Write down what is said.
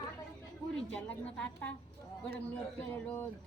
पुरींच्या लग्नात आता गडंगलीवर केलेलो.